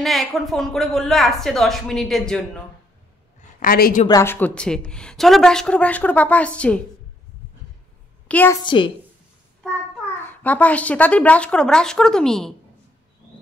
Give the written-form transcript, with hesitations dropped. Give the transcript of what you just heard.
না এখন ফোন করে বললো আসছে 10 মিনিটের জন্য। আর এই যে ব্রাশ করছে, চলো ব্রাশ করো, ব্রাশ করো, পাপা আসছে। কে আসছে? পাপা আসছে। তাড়াতাড়ি ব্রাশ করো, ব্রাশ করো তুমি।